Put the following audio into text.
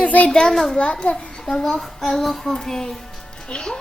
Зайде на Влада та Лохогей.